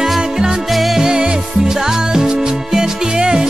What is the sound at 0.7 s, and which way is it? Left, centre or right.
Music, centre.